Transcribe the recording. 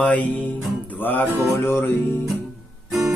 Мої два кольори.